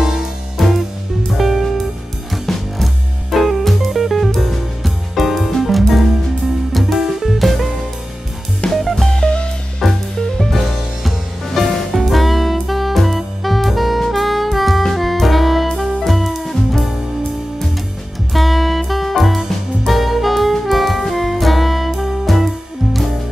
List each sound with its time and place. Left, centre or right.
0.6 s music: centre
9.0 s music: left
9.8 s music: centre
18.3 s music: centre
19.9 s saxophone: centre